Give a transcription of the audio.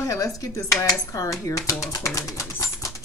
Okay, let's get this last card here for Aquarius.